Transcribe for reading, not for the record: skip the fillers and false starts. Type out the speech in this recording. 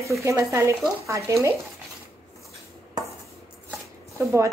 सूखे मसाले को आटे में। तो बहुत।